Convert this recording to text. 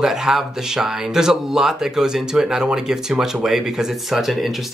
That have the shine. There's a lot that goes into it, and I don't want to give too much away because it's such an interesting